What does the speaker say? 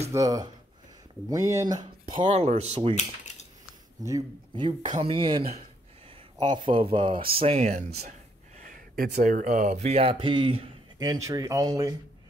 The Wynn Parlor Suite. You come in off of Sands. It's a VIP entry only.